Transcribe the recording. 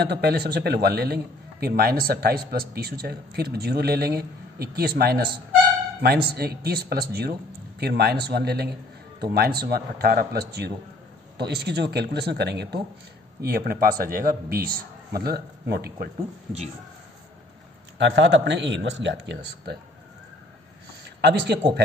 तो पहले सबसे पहले 1 ले लेंगे, फिर -28 प्लस 30 हो जाएगा, फिर 0 ले लेंगे, 21 माइनस 21 प्लस 0, फिर -1 ले लेंगे तो -1 18 प्लस 0, तो इसकी जो कैलकुलेशन करेंगे तो ये अपने पास आ जाएगा 20, मतलब not equal to 0, अर्थात अपने ए इनवर्स ज्ञात किया जा सकता है। अब इसके कोफैक्टर।